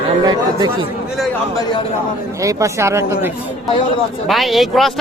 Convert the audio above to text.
আমরা একটু দেখি, এই পাশে আরো একটা দেখি। ভাই, এই ক্রসটা।